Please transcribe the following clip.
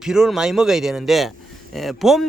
비료를 많이 먹어야 되는데 봄.